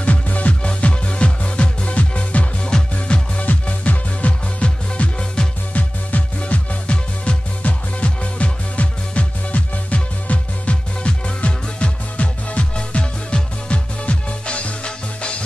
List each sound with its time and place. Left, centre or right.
0.0 s music: left
5.7 s music: left